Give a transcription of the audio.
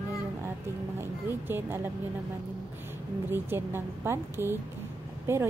Yung ating mga ingredient. Alam nyo naman yung ingredient ng pancake. Pero